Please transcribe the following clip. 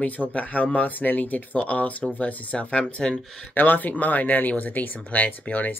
We talk about how Martinelli did for Arsenal versus Southampton. Now, I think Martinelli was a decent player, to be honest.